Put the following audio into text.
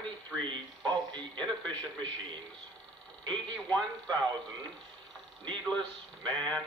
73 bulky, inefficient machines, 81,000 needless man.